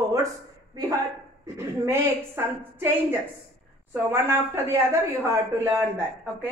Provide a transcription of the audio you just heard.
We have to make some changes. So one after the other you have to learn that. Okay.